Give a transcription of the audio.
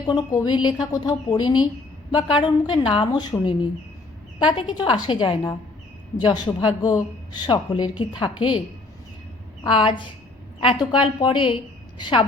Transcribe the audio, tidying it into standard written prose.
কোনো কবির লেখা কোথাও পড়িনি বা কারোর মুখে নামও শুনিনি, তাতে কিছু আসে যায় না। যশোভাগ্য সকলের কি থাকে? আজ এতকাল পরে।